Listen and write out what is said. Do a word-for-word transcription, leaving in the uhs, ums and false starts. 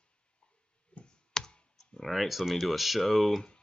All right, so let me do a show.